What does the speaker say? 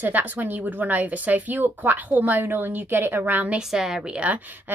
So that's when you would run over. So if you're quite hormonal and you get it around this area,